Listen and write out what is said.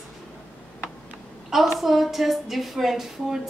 Also test different foods.